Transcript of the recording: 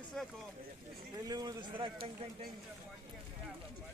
Λίγο με το σιδεράκι, τέν, τέν, τέν.